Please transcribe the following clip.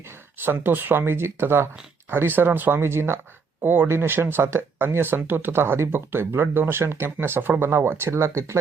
સંતોષ સ્વામીજી તથા હરિશરણ સ્વામીજીના કોઓર્ડિનેશન સાથે અન્ય સંતો તથા હરિભક્તોએ બ્લડ ડોનેશન કેમ્પને સફળ બનાવવા છેલ્લા કેટલાય